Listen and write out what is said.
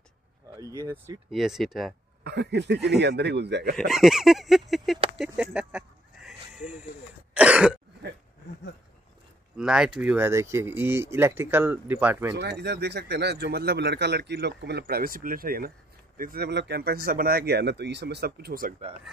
हाँ, ये है सीट, ये सीट है। लेकिन ये अंदर ही घुस जाएगा। नाइट व्यू है, देखिए ये इलेक्ट्रिकल डिपार्टमेंट है। इधर देख सकते हैं ना, जो मतलब लड़का लड़की लोग को मतलब प्राइवेसी प्लेस है ना, देखते हैं मतलब कैंपस ऐसा बनाया गया है ना, तो इस समय सब कुछ हो सकता है।